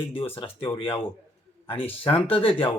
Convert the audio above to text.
एक दिवस रस्त्यावर यावं आणि शांततेत यावं.